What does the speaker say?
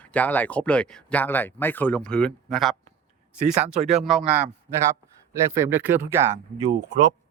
ยางอะไหล่ครบเลย ยางอะไหล่ไม่เคยลงพื้นนะครับ สีสันสวยเดิมเงางามนะครับเลขเฟรมเลขเครื่องทุกอย่างอยู่ครบ